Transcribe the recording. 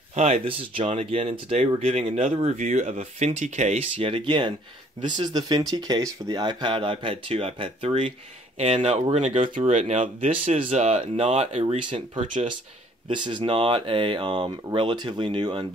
Hi, this is John again, and today we're giving another review of a Fintie case yet again. This is the Fintie case for the iPad, iPad 2, iPad 3, and we're going to go through it. Now, this is not a recent purchase. This is not a relatively new unboxing.